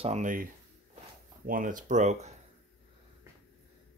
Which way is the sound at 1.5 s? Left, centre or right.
Right.